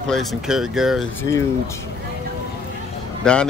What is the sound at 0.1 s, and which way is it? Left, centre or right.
Speech, centre.